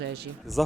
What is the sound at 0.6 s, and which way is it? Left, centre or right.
Speech, centre.